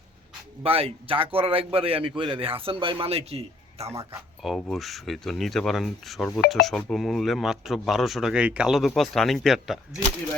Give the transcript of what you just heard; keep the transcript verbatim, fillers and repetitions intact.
ভাই, যা করার একবারে আমি কইরা দিই। হাসান ভাই মানে কি ধামাকা। অবশ্যই, তো নিতে পারেন সর্বোচ্চ স্বল্প মূল্যে মাত্র বারোশো টাকা এই কালো দোপাস রানিং পেয়ারটা। জি জি ভাই।